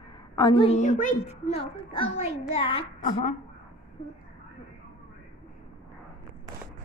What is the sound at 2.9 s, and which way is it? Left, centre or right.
Speech, left.